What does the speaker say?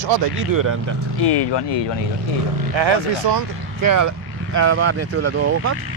És ad egy időrendet. Így van, így van, így van, így van. Ehhez viszont kell elvárni tőle dolgokat.